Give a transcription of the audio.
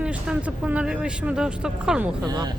Niż ten, co płynęliśmy do Sztokholmu chyba.